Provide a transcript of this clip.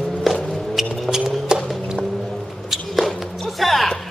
おっしゃ。